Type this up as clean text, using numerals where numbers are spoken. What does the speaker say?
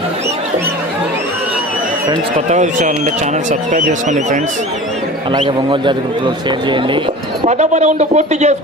Friends, కొత్తగా చూసేవాలంటే channel subscribe చేసుకోండి friends. అలాగే ఒంగోలు జాతి గ్రూప్లో షేర్ చేయండి. 10వ రౌండ్ పూర్తి చేసుకు.